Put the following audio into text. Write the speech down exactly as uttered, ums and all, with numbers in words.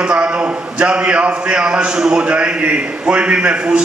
बता दूं, जब ये आफतें आना शुरू हो जाएंगी, कोई भी महफूज।